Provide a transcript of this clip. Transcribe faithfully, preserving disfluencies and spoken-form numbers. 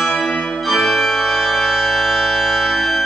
(no speech)